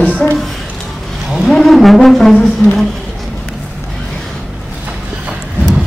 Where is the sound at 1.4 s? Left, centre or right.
Centre.